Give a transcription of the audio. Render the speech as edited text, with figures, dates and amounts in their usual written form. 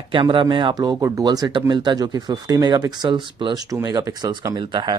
Camera में आप लोगों को डुअल सेटअप मिलता है जो कि 50 megapixels plus 2 megapixels का मिलता है।